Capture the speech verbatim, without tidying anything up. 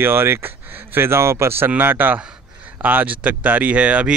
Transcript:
और एक फ़िज़ाओं पर सन्नाटा आज तक तारी है। अभी।